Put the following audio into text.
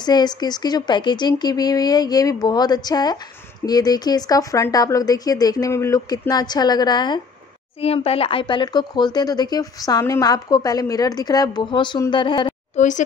इसकी जो पैकेजिंग की भी हुई है ये भी बहुत अच्छा है। ये देखिए इसका फ्रंट आप लोग देखिए, देखने में भी लुक कितना अच्छा लग रहा है। जैसे ही हम पहले आई पैलेट को खोलते हैं तो देखिए सामने में आपको पहले मिरर दिख रहा है, बहुत सुंदर है। तो इसे